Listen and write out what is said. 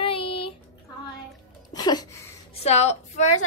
Hi. Hi. So first